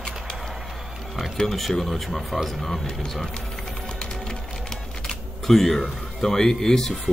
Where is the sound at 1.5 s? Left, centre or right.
Centre.